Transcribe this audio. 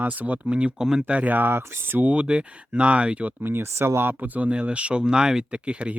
От мені в коментарях всюди, навіть от мені з села подзвонили, що навіть в таких регіонах.